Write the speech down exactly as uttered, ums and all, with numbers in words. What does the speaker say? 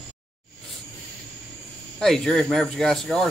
Hey, Jerry from Average Guy Cigars.